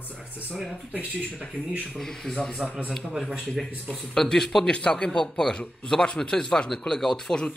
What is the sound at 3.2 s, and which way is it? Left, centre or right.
Speech, centre.